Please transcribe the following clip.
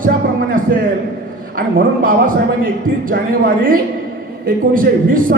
पक्षाप्रमाणे असेल. आणि म्हणून बाबासाहेबांनी 31 जानेवारी 1920.